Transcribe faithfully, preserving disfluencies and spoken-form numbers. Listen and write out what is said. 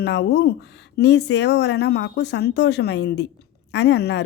నీ సేవ వలన మాకు సంతోషమైంది అని అన్నారు.